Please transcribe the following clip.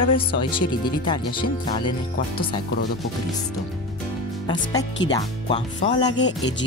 Attraversò i cieli dell'Italia centrale nel IV secolo d.C. Tra specchi d'acqua, folaghe e